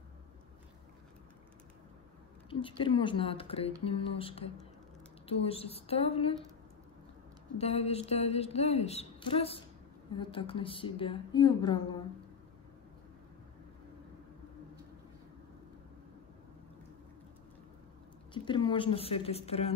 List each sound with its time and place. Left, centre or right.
2.6 s a woman's voice: centre
7.5 s a woman's voice: centre
18.3 s a woman's voice: centre